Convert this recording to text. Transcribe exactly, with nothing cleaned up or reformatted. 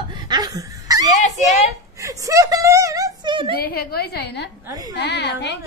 Yes, yes. देखेकै छैन। Thank.